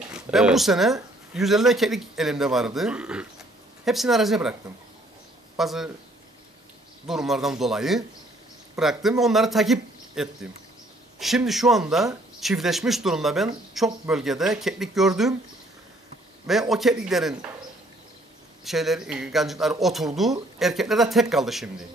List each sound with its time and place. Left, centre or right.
0.1 s speech: centre
5.6 s speech: centre
7.1 s speech: centre
16.4 s speech: centre
18.6 s speech: centre